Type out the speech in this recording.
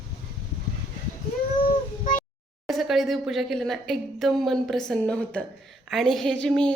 सकाळी देवपूजा केली ना, एकदम मन प्रसन्न होतं. आणि हे जे मी